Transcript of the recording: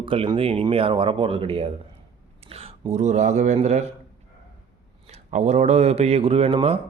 குருக்கள் வந்து இனிமேல் யாரும் வரப்போகிறது கிடையாது. குரு ராகவேந்திரர் அவரோட பெரிய குரு வேணுமா?